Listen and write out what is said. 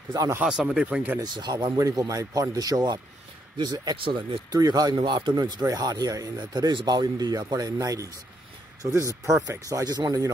Because on a hot summer day playing tennis is hot. I'm waiting for my partner to show up. This is excellent. It's 3 o'clock in the afternoon. It's very hot here. And today's about in the probably 90s. So this is perfect. So I just want to,